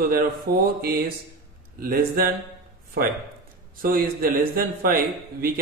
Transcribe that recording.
So there are 4 is less than 5. So is the less than 5, we